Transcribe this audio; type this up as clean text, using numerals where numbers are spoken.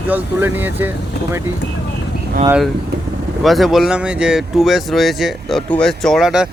জল তুলে নিয়েছে কমিটি। আর এপাশে বললামই যে টুবেস রয়েছে, তো টুবেস চওড়াটা।